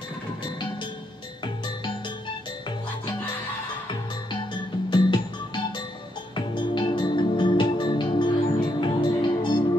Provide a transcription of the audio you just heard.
(no speech)